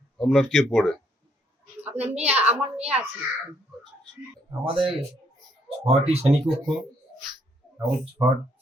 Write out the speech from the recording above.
আপনার কে পড়ে? আপনার মেয়ে, আমার মেয়ে আছে। আমাদের ছটি শ্রেণীকক্ষ এবং।